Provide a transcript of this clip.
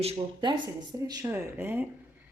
Derseniz de şöyle.